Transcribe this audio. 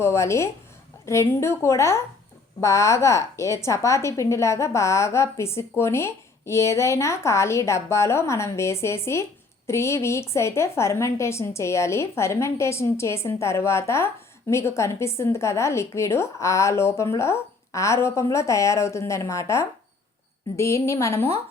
రెండు కూడా బాగా చపాతీ పిండిలాగా బాగా పిసుక్కొని ఏదైనా ఖాళీ డబ్బాలో మనం వేసేసి 3 వీక్స్ అయితే ఫర్మెంటేషన్ చేయాలి. ఫర్మెంటేషన్ చేసిన తర్వాత మీకు కనిపిస్తుంది కదా లిక్విడ్, ఆ రూపంలో తయారవుతుందనమాట. దీన్ని మనము